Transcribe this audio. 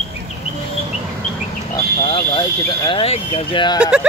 हाँ भाई किधर है गजब।